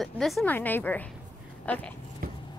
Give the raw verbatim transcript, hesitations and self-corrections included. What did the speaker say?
This is my neighbor. Okay.